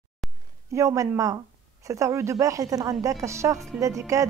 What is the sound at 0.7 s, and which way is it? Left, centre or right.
A woman's voice, right.